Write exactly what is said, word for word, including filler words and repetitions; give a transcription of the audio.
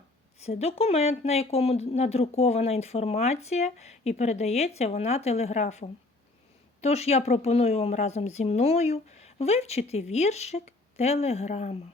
Це документ, на якому надрукована інформація і передається вона телеграфом. Тож я пропоную вам разом зі мною вивчити віршик "Телеграма".